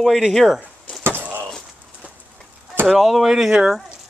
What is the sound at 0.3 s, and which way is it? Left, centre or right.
Speech, centre.